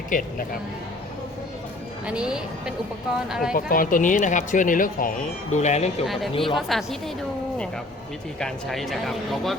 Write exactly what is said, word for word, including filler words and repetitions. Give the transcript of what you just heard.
เกตนะครับ อันนี้เป็นอุปกรณ์อะไร อุปกรณ์ตัวนี้นะครับช่วยในเรื่องของดูแลเรื่องเกี่ยวกับ อ่ะเดี๋ยวพี่ นิ้วล็อก เขาสาธิตให้ดู นี่ครับวิธีการใช้นะครับ ใช้ เราก็